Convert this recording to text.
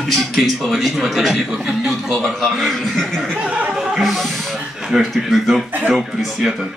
Keist pavadinimą, tai žinai, kokį Newt Hovarhaną, žinai. Jo, iš tikrųjų daug, daug prisieta.